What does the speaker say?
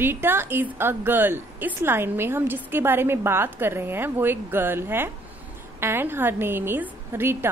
Rita is a girl. इस line में हम जिसके बारे में बात कर रहे हैं वो एक गर्ल है and her name is Rita.